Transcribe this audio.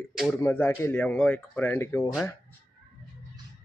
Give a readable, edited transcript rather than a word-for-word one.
और मैं जाके ले आऊँगा, एक फ्रेंड के वो है।